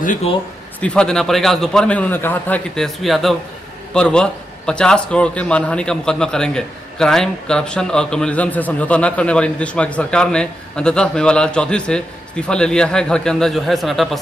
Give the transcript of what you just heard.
को इस्तीफा देना पड़ेगा। आज दोपहर में उन्होंने कहा था कि तेजस्वी यादव पर वह 50 करोड़ के मानहानि का मुकदमा करेंगे। क्राइम, करप्शन और कम्युनिज्म से समझौता न करने वाली नीतीश कुमार की सरकार ने अंततः मेवालाल चौधरी से इस्तीफा ले लिया है। घर के अंदर जो है सन्नाटा।